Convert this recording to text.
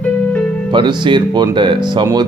பரிசேயர் போன்ற சமூக.